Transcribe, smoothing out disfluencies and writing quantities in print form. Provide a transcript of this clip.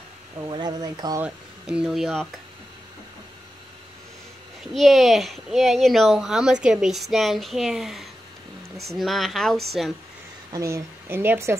Or whatever they call it in New York. Yeah, you know, I'm just gonna be standing here. This is my house. I mean, in the episode.